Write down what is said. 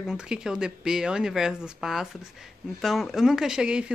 O que que é o DP? É o universo dos pássaros. Então, eu nunca cheguei e fiz.